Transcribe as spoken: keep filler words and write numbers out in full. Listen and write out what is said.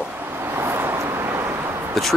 The tree.